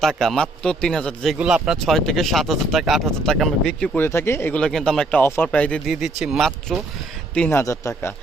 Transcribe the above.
টাকা, মাত্র 3000। যেগুলো আপনার 6 থেকে 7,000 টাকা, 8,000 টাকা আমরা বিক্রি করে থাকি, এগুলো কিন্তু আমরা একটা অফার প্রাইসে দিয়ে দিচ্ছি মাত্র 3000 টাকা।